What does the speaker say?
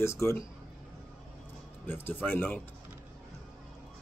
Taste good. We have to find out.